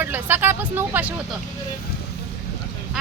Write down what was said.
पडलोय, सकाळपासून उपाशी होतो.